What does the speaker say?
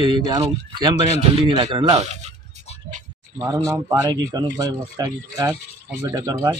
કે આનું જેમ બને એમ જલ્દી નિરાકરણ લાવે. મારું નામ પારેગી કનુભાઈ વક્તાજી સાહેબ, અમે ડગરવાડ.